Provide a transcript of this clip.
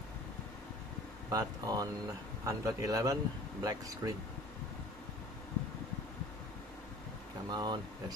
But on Android 11, black screen. Come on, there's